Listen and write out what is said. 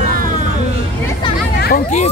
Con 15.